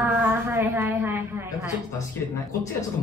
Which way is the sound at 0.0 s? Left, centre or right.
Centre.